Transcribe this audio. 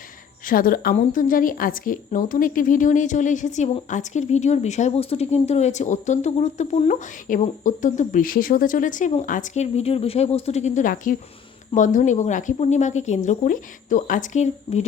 সাদর আমন্ত্রণ জানিয়ে আজকে নতুন একটি ভিডিও নিয়ে চলে এসেছি এবং আজকের ভিডিওর বিষয়বস্তুটি কিন্তু রয়েছে অত্যন্ত গুরুত্বপূর্ণ এবং অত্যন্ত বিশেষ হতে চলেছে। এবং আজকের ভিডিওর বিষয়বস্তুটি কিন্তু রাখি বন্ধন এবং রাখি পূর্ণিমাকে কেন্দ্র করে। তো আজকের ভিডিও।